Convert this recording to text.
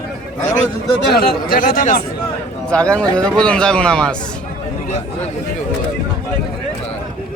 জায়গার মধ্যে তো বোঝন যাবো না মাছ।